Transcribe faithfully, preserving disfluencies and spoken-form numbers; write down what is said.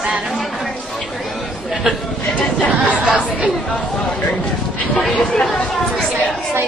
Disgusting.